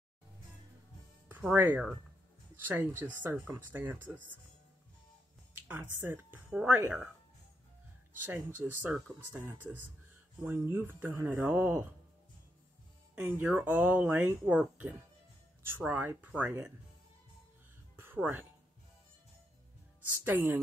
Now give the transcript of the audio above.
Prayer changes circumstances. I said prayer changes circumstances. When you've done it all and your all ain't working, try praying. Pray. Stay in.